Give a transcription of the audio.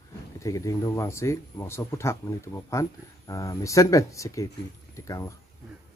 Kethe keding atum vangsi bangso aphuthak nelitum aphan mesen pen seke pi tekanglo.